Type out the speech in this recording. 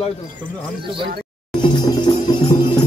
हम तो भाई।